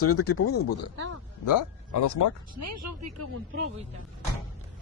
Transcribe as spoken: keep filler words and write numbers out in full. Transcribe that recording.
Це він такий повинен бути? Так. Да? А на смак? Смачний жовтий кавун, пробуйте.